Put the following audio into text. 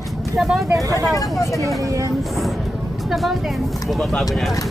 Sabaw din, sabaw. Experience. Sabaw din. Bumabago niya.